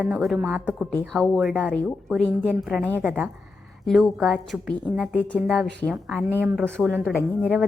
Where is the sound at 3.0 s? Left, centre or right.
Right.